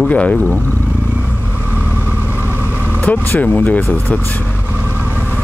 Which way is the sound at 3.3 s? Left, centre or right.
Left.